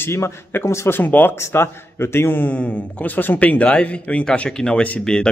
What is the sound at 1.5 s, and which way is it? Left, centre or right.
Speech, left.